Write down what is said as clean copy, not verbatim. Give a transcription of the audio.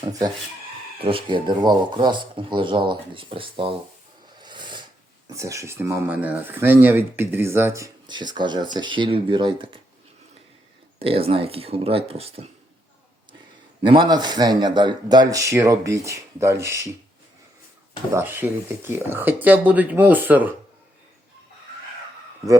Оце трошки я дорвало краску, лежала, десь пристало. Це щось нема в мене натхнення від підрізати. Ще скаже, а це щелі вбирай так. Та я знаю, як їх убрати просто. Нема натхнення, дальші робіть, дальші. Да, щелі такі. Хоча будуть мусор.